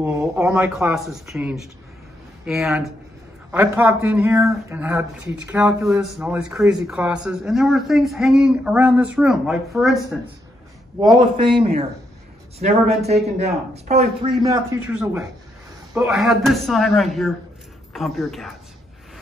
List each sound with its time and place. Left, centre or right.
0.0 s speech: centre
11.0 s a man's voice: centre